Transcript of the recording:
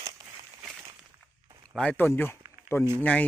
หลายต้นอยู่ต้นใหญ่